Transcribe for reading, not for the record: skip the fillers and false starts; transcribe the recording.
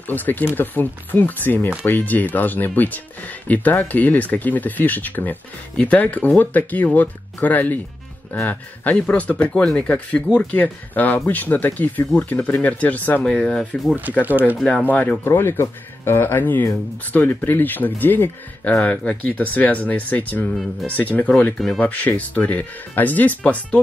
С какими-то функциями, по идее, должны быть. Итак, или с какими-то фишечками. Итак, вот такие вот короли. Они просто прикольные, как фигурки. Обычно такие фигурки, например, те же самые фигурки, которые для Марио кроликов, они стоили приличных денег, какие-то связанные с этими кроликами вообще истории. А здесь по 100.